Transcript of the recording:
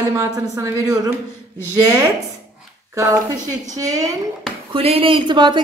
Talimatını sana veriyorum. Jet kalkış için kuleyle irtibata.